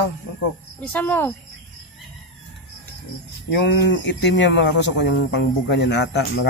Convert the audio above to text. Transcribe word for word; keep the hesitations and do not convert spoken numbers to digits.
Mangkok. Bisa mo. Yung itim niya mga katusok ko, yung pangbuga niya na ata.